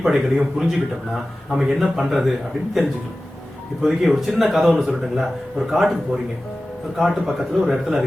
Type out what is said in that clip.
அடிப்படைகளையும் புரிஞ்சுக்கிட்டோம்னா நம்ம என்ன பண்றது அப்படின்னு தெரிஞ்சுக்கலாம். இப்போதைக்கு ஒரு சின்ன கதை ஒன்று சொல்லட்டுங்களா? ஒரு காட்டுக்கு போறீங்க. ஒரு காட்டு பக்கத்துல ஒரு இடத்துல.